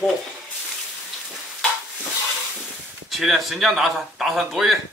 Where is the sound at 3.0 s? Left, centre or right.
Centre.